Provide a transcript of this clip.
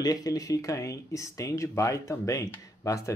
Que ele fica em standby também. Basta